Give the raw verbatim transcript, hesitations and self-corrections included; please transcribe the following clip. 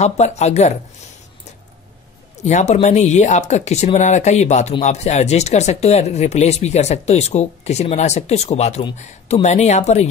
पर अगर यहाँ पर मैंने ये आपका किचन बना रखा है, ये बाथरूम आप एडजस्ट कर सकते हो या रिप्लेस भी कर सकते हो, इसको किचन बना सकते हो, इसको बाथरूम। तो मैंने यहाँ पर।